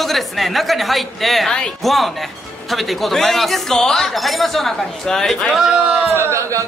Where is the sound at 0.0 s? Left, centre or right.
Centre.